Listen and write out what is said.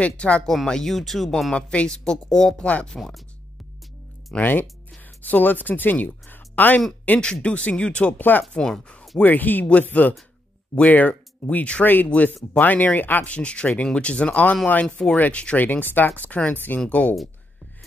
TikTok, on my YouTube, on my Facebook, all platforms. Right? So let's continue. I'm introducing you to a platform where we trade with binary options trading, which is an online Forex trading, stocks, currency, and gold.